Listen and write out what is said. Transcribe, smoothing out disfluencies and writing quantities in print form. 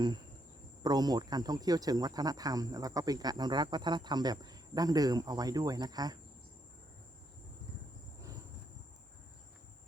โปรโมทการท่องเที่ยวเชิงวัฒนธรรม แล้วก็เป็นการอนุรักษ์วัฒนธรรมแบบดั้งเดิมเอาไว้ด้วยนะคะ